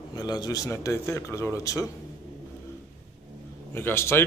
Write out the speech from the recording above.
ఇలా చూసినట్టయితే ఇక్కడ చూడొచ్చు. మీకు ఆ స్ట్రైట్.